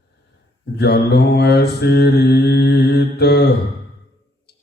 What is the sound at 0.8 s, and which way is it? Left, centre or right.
Mantra, left.